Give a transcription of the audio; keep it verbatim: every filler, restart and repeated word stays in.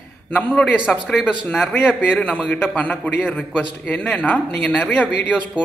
நம்மளுடைய சப்ஸ்கிரைபர்ஸ் நிறைய பேர் நம்மக்கிட்ட பண்ணக்கூடிய ரிக்வஸ்ட் என்னென்னா, நீங்கள் நிறைய வீடியோஸ்.